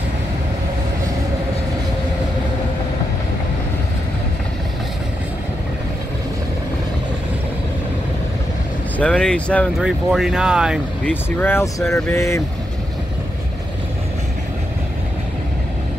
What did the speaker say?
787 349, BC Rail Center beam.